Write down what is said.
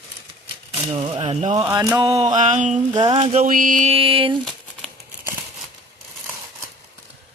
Ano ang gagawin?